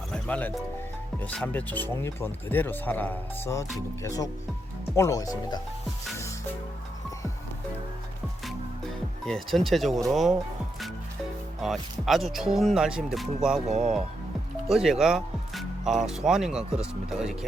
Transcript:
말말란 삼배추 속잎은 그대로 살아서 지금 계속 올라오고 있습니다. 예, 전체적으로 아주 추운 날씨인데 불구하고 어제가 소환인가 그렇습니다. 어제.